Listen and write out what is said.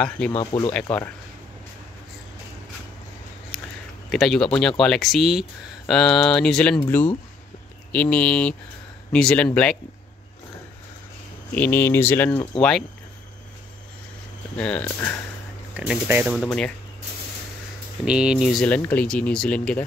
50 ekor. Kita juga punya koleksi New Zealand Blue, ini New Zealand Black, ini New Zealand White. Nah, kandang kita ya teman-teman ya. Ini New Zealand, kelinci New Zealand kita.